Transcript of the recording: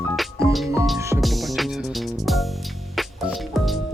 І ще побачимося.